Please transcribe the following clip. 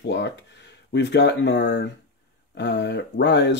block. We've gotten our rise.